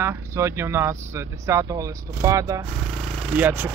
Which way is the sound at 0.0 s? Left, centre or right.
Centre.